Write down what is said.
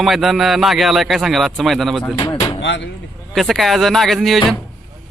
मैदान नागे आलाय, काय सांगाल आजचं मैदानाबद्दल? कसं काय आज नाग्याचं नियोजन?